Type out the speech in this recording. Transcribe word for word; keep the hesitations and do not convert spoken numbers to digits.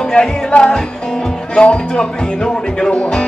Jag gillar, långt upp i Nordingrå.